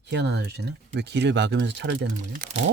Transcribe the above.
희한한 아저씨네. 왜 길을 막으면서 차를 대는 거예요? 어?